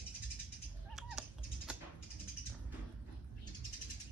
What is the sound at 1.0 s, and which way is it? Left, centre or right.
Cat, centre.